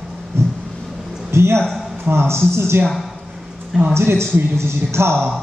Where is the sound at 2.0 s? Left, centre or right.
Right.